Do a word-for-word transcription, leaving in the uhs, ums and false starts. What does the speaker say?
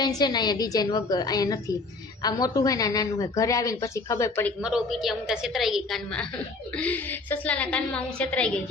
છે ને અહીંયા ડિઝાઇન વગર અહીંયા નથી. આ મોટું હોય ને આ નાનું હોય. ઘરે આવીને પછી ખબર પડી કે મરો પીટિયા, હું ત્યાં છેતરાઈ ગઈ કાનમાં, સસલાના કાનમાં હું છેતરાઈ ગઈ.